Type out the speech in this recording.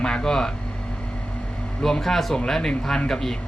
มาก็ รวมค่าส่งและ 1,000 กับอีก